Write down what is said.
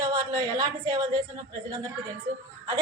వారిలో ఎలాంటి సేవలు చేస్తున్నా ప్రజలందరికీ తెలుసు. అదే.